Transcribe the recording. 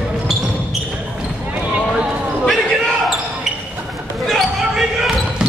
Way to get up! Get up, Rodrigo!